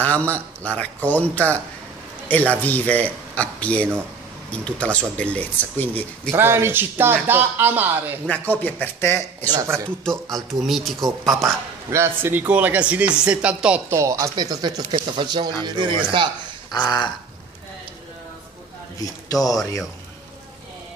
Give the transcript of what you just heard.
Ama, la racconta e la vive appieno in tutta la sua bellezza. Quindi, Vittorio, Trani città da amare. Una copia per te e Grazie. Soprattutto al tuo mitico papà. Grazie Nicola Cassinesi 78. Aspetta, aspetta, aspetta, facciamoli vedere che sta. A Vittorio.